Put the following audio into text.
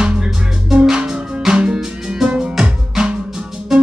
Président.